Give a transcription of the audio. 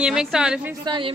Yemek tarifi ister.